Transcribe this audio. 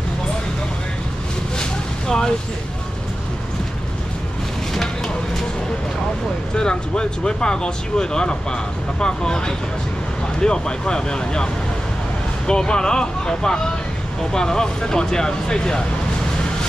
哎，这人一尾150，四尾就要600，600块，600块有没有人要？500了哦，500，500了哦，这大只还是细只？